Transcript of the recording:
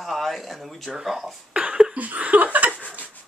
High, and then we jerk off.